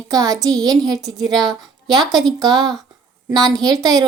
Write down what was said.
ಅಜ್ಜಿ ಏನು ಹೇಳ್ತಿದ್ದೀರಾ? ಯಾಕನಿಕಾ ನಾನು ಹೇಳ್ತಾ ಇರೋ.